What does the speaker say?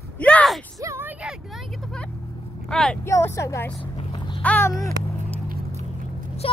Yes! Yeah, can I get the part? Alright. Yo, what's up, guys?